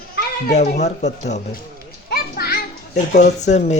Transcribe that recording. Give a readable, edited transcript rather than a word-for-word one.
ব্যবহার করতে হবে। এরপর হচ্ছে।